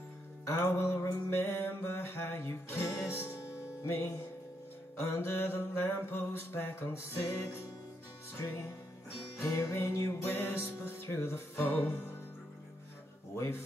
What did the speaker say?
I will remember how you kissed me under the lamppost back on 6th Street, hearing you whisper through the phone. Wait.